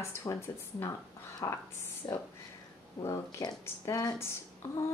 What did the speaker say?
Once it's not hot, so we'll get that on.